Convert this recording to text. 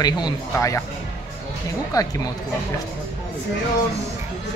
Hunttaaja. Niin kuin kaikki muut Kuopiosta.